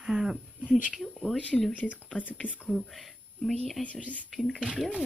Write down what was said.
А хомячки очень люблять купаться в песку. Моей Асе уже спинка белая.